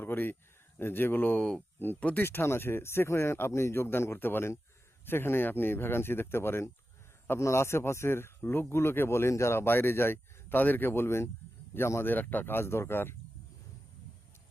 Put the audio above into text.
সরকারি যেগুলো প্রতিষ্ঠান আছে সেখানে আপনি যোগদান করতে পারেন, সেখানে আপনি ভ্যাকান্সি দেখতে পারেন। আপনার আশেপাশের লোকগুলোকে বলেন, যারা বাইরে যায় তাদেরকে বলবেন যে আমাদের একটা কাজ দরকার।